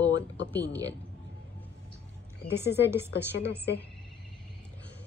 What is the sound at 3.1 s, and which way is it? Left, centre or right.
Speech, left.